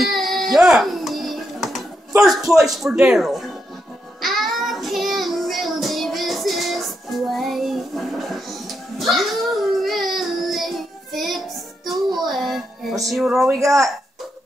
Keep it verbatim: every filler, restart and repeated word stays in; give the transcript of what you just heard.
Yeah! First place for Daryl. I can't really resist the way you really fix the way. Let's see what all we got.